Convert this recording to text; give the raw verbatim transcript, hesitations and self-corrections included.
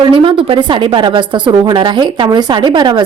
पौर्णिमा दुपारी साडेबारा वाजता सुरू होणार आहे. त्यामुळे साडेबारा.